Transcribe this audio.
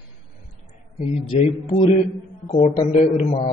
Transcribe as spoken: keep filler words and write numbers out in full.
ഈ ജയ്പൂർ കോട്ടന്റെ ഒരു.